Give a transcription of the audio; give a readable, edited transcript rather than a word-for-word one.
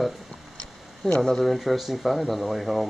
But, you know, another interesting find on the way home.